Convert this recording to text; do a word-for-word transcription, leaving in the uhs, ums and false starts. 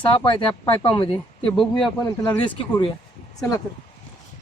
साप आहे त्या पाईपामध्ये, ते बघूया आपण आणि त्याला रेस्क्यू करूया. चला तर.